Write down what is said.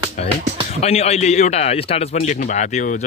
है। अनि अहिले एउटा स्ट्याटस पनि लेख्नु भएको थियो।